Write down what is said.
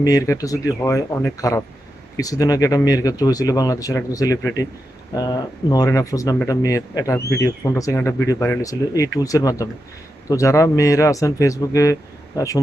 মেয়ের ক্ষেত্রে যদি হয় অনেক খারাপ। কিছুদিন আগে একটা মেয়ের ক্ষেত্রে হয়েছিল, বাংলাদেশের একজন সেলিব্রিটি নওরিন আফরোজ নামে একটা মেয়ের একটা ভিডিও, 15 সেকেন্ড একটা ভিডিও ভাইরাল হয়েছিল এই টুলসের মাধ্যমে। তো যারা মেয়েরা আছেন ফেসবুকে।